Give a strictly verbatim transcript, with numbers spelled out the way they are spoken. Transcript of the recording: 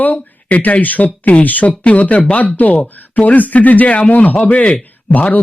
এটাই সত্যি, সত্যি হতে বাধ্য। পরিস্থিতি যে এমন হবে, ভারত।